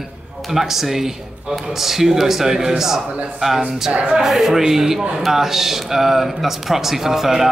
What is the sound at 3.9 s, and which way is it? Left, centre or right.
Speech, right.